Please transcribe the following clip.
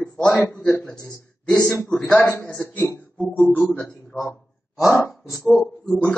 Fall into their clutches. They seemed to regard him as a king who could do nothing wrong. और उसको उनका।